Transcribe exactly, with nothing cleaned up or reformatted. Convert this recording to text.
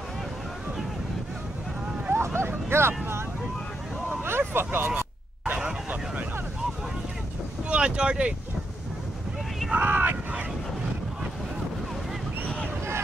Get up. Ah, fuck off. I'm looking right now. Go on, Jordy. Ah!